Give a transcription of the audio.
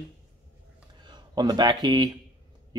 On the back here, you